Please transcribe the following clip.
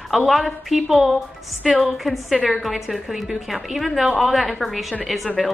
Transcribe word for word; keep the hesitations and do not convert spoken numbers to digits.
A lot of people still consider going to a coding bootcamp, even though all that information is available.